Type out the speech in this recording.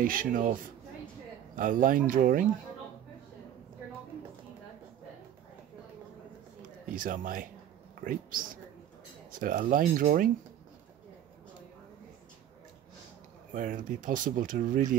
Of a line drawing. These are my grapes. So a line drawing where it'll be possible to really